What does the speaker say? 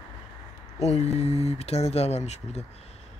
Oy, bir tane daha varmış burada.